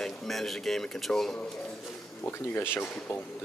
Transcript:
Manage the game and control them. What can you guys show people?